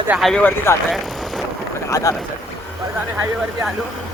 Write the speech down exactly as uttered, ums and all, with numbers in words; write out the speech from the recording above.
त्या हायवेवरती जात आहे, पण हात आला सर. परत आम्ही हायवेवरती आलो.